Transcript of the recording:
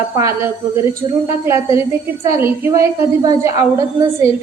पालक वगैरे चिरून टाकला तरी देखील चालेल, किंवा एखादी भाजी आवडत नसेल.